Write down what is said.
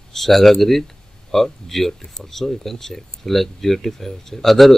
Saga grid or GeoTIFF also you can save. So like GeoTIFF I have saved. Other